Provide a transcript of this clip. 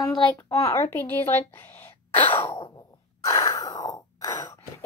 Sounds like on RPGs, like.